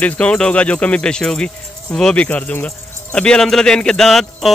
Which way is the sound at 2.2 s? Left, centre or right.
Left.